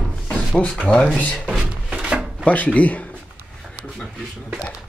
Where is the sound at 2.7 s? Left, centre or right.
Left.